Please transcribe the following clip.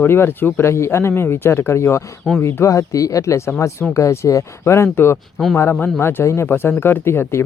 થોડીવાર ચૂપ રહી અને મેં વિચાર કર્યો, હું વિધવા હતી એટલે સમાજ શું કહે છે, પરંતુ હું મારા મનમાં જયને પસંદ કરતી હતી.